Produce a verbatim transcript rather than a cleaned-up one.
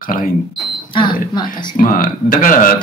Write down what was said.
辛いんで。あ、まあ確かに。まあ、だから。